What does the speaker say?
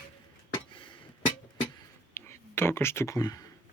Також таку.